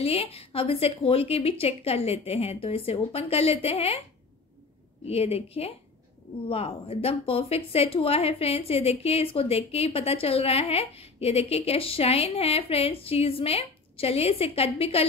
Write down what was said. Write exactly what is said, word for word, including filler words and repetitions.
चलिए अब इसे खोल के भी चेक कर लेते हैं। तो इसे ओपन कर लेते हैं। ये देखिए, वाह, एकदम परफेक्ट सेट हुआ है फ्रेंड्स। ये देखिए, इसको देख के ही पता चल रहा है। ये देखिए क्या शाइन है फ्रेंड्स चीज़ में। चलिए इसे कट भी कर।